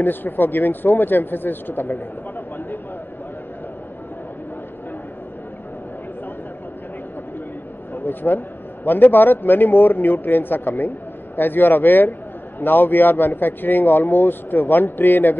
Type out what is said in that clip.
Minister for giving so much emphasis to Tamil Nadu. Which one? Vande Bharat, many more new trains are coming. As you are aware, now we are manufacturing almost one train every